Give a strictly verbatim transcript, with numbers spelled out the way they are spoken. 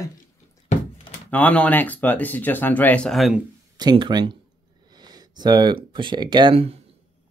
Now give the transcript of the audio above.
Now, I'm not an expert. This is just Andreas at home tinkering. So push it again.